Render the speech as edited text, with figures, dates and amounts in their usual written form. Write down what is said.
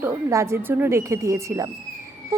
রাজের জন্য রেখে দিয়েছিলাম। তাই।